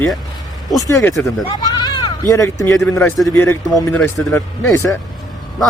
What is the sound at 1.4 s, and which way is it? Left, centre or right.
Bleat, centre.